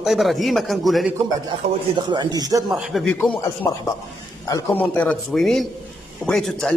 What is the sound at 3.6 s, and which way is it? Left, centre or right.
A man's voice, centre.